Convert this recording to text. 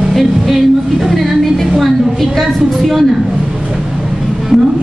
El mosquito generalmente cuando pica succiona, ¿no?